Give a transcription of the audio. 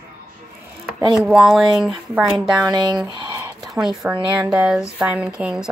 Benny Walling, Brian Downing, Tony Fernandez, Diamond Kings.